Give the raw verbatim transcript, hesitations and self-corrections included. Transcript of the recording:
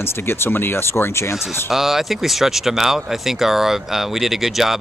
To get so many uh, scoring chances? Uh, I think we stretched them out. I think our uh, we did a good job.